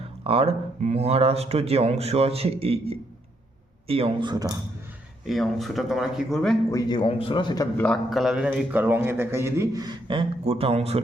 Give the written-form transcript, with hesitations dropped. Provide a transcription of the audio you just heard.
আর মহারাষ্ট্র যে অংশ আছে এই অংশটা তোমরা কী করবে, ওই যে অংশটা সেটা ব্ল্যাক কালারের আমি রঙে দেখাইয়ে দিই, হ্যাঁ, গোটা অংশ।